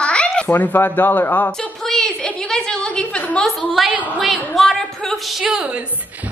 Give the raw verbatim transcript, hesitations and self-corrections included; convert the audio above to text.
twenty-five dollars off. So please, if you guys are looking for the most lightweight waterproof shoes,